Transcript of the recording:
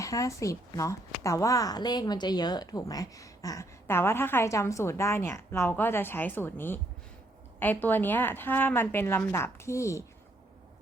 50 เนาะแต่ว่าเลขมันจะเยอะถูกไหม แต่ว่าถ้าใครจำสูตรได้เนี่ย เราก็จะใช้สูตรนี้ ไอตัวเนี้ยถ้ามันเป็นลำดับที่